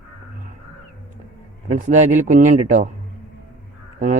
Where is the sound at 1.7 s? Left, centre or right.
Right.